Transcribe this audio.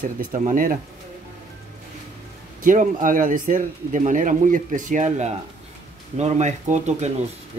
De esta manera. Quiero agradecer de manera muy especial a Norma Escoto que nos